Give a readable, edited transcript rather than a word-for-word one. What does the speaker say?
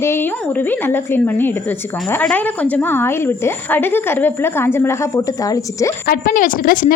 இதையும் உருவி நல்லா க்ளீன் பண்ணி எடுத்து வச்சுக்கோங்க. கடாயில் கொஞ்சமாக ஆயில் விட்டு கடுகு, கருவேப்பிலை, காஞ்ச மிளகாய் போட்டு தாளிச்சிட்டு கட் பண்ணி வச்சிருக்கிற சின்ன